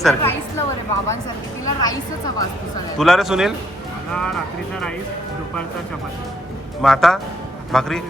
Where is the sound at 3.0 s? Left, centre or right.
Centre.